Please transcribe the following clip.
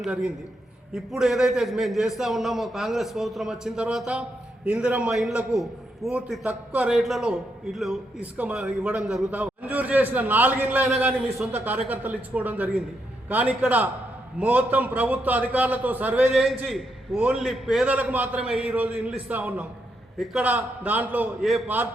జరిగింది. ఇప్పుడు ఏదైతే మేము చేస్తూ ఉన్నామో, కాంగ్రెస్ ప్రభుత్వం వచ్చిన తర్వాత ఇందిరమ్మ ఇండ్లకు పూర్తి తక్కువ రేట్లలో ఇల్లు ఇసుక ఇవ్వడం జరుగుతూ, మంజూరు చేసిన 4 ఇండ్లు అయినా కానీ మీ సొంత కార్యకర్తలు ఇచ్చుకోవడం జరిగింది. కానీ ఇక్కడ మొత్తం ప్రభుత్వ అధికారులతో సర్వే చేయించి ఓన్లీ పేదలకు మాత్రమే ఈరోజు ఇండ్లు ఇస్తూ ఉన్నాం. ఇక్కడ దాంట్లో ఏ పార్టీ.